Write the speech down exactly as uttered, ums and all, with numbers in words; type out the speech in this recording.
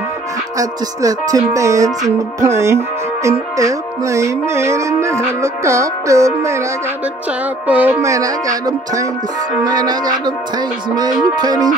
I just left ten bands in the plane, in the airplane, man, in the helicopter, man. I got the chopper, man. I got them tanks, man. I got them tanks, man. You can't even.